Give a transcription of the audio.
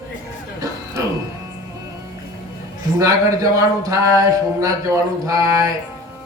જુનાગઢ જવાનું થાય, સોમનાથ જવાનું થાય.